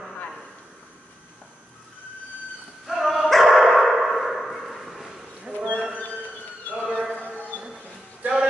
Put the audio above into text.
Over. Over. Down.